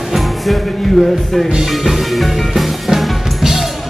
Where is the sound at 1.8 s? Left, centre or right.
Centre.